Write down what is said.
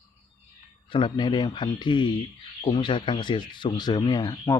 สำหรับแหนแดงพันธุ์ที่กรมวิชาการเกษตรส่งเสริมเนี่ยมอบ